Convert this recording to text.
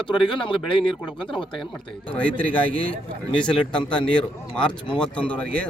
ವರೆಗೂ ನಮಗೆ ಬೆಳೆಗೆ ನೀರು ಕೊಡ್ಬೇಕಂತ ನಾವು ಒತ್ತಾಯ ಮಾಡ್ತಾ ಇದ್ದೀವಿ. ರೈತರಿಗಾಗಿ ಮೀಸಲಿಟ್ಟಂಥ ನೀರು ಮಾರ್ಚ್ 31ರವರೆಗೆ.